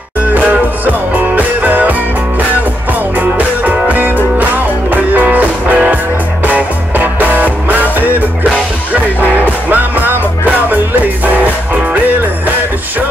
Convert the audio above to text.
Arizona, maybe California, where the people all live so fine. My baby called me crazy, my mama called me lazy, but really had to show.